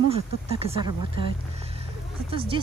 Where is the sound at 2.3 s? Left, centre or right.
Centre.